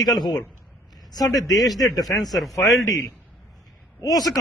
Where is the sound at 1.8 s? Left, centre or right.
Left.